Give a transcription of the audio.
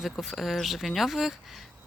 Nawyków żywieniowych.